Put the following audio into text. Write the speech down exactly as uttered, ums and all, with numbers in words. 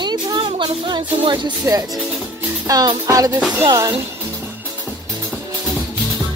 Meantime, I'm gonna find somewhere to sit um, out of the sun.